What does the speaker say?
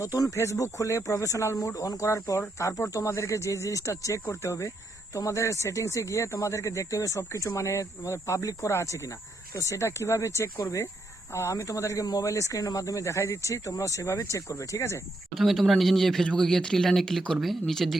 নতুন ফেসবুক খুলে professional mode on করার পর তারপর তোমাদেরকে যে জিনিসটা চেক করতে হবে, তোমাদের সেটিংসে গিয়ে তোমাদেরকে দেখতে হবে সব কিছু মানে তোমাদের পাবলিক করা আছে কিনা। তো সেটা কিভাবে চেক করবে আমি তোমাদেরকে মোবাইল স্ক্রিনের মাধ্যমে দেখাই দিচ্ছি, তোমরা সেভাবে চেক করবে, ঠিক আছে? প্রথমে তোমরা নিজে নিজে ফেসবুকে গিয়ে থ্রি লাইনে ক্লিক করবে, নিচের দিকে।